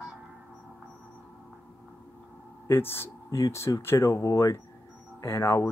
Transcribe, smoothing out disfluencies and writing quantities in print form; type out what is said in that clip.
It's YouTube Kiddo Void, and I will